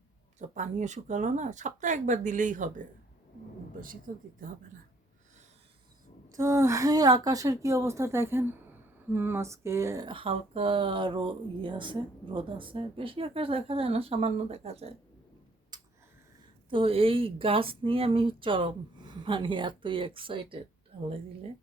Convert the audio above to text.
তো পানিও শুকালো না, সপ্তাহে একবার দিলেই হবে, বেশি তো দিতে হবে না। তো এই আকাশের কি অবস্থা দেখেন, আজকে হালকা ইয়ে আছে, রোদ আছে, বেশি আকাশ দেখা যায় না, সামান্য দেখা যায়। তো এই গাছ নিয়ে আমি চরম মানে এতই এক্সাইটেড আল্লাহ দিলে।